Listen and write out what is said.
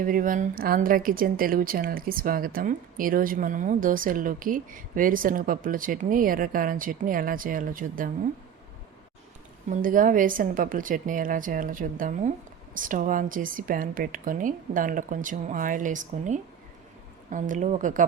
Everyone, Andhra kitchen Telugu ఛానల్కి స్వాగతం. ఈరోజు మనము దోశల్లోకి వేరుశనగ పప్పుల చట్నీ, ఎర్రకారం చట్నీ ఎలా చేయాలో చూద్దాము. ముందుగా వేరుశనగ పప్పుల చట్నీ ఎలా చేయాలో చూద్దాము. స్టవ్ ఆన్ చేసి ప్యాన్ పెట్టుకొని దానిలో కొంచెం ఆయిల్ వేసుకొని అందులో ఒక కప్